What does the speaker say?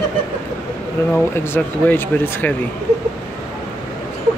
I don't know exact weight, but it's heavy.